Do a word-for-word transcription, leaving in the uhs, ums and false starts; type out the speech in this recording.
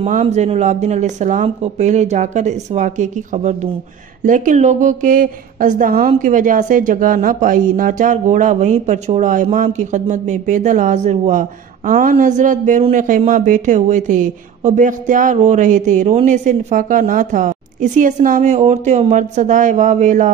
इमाम ज़ैनुल आबिदीन अलैहिस्सलाम को पहले जाकर इस वाक़े की खबर दूँ, लेकिन लोगों के अज़दहाम की वजह से जगह न पाई। नाचार घोड़ा वहीं पर छोड़ा, इमाम की खिदमत में पैदल हाजिर हुआ। आन हज़रत बैरून खैमा बैठे हुए थे और बेख्तियार रो रहे थे। रोने से फाका ना था। इसी असना में औरतें और मर्द सदाए वावेला।